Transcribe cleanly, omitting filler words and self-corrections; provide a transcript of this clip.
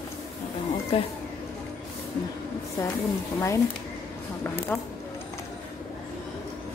Hoạt động ok. Xả pin của máy này, hoạt động tốt.